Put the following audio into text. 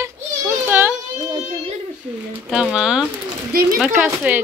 Burada. Açabilir misin? Tamam. Demir Makas ver.